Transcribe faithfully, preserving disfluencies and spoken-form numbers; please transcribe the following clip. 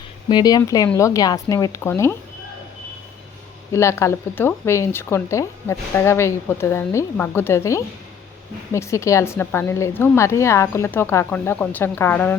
Medium ఫ్లేమ్లో గ్యాస్ని పెట్టుకొని ఇలా కలుపుతూ వేయించుకుంటే మెత్తగా వేగిపోతుందండి, మగ్గుతుంది. మిక్సీకి వేయాల్సిన పని లేదు. మరీ ఆకులతో కాకుండా కొంచెం కాడలు.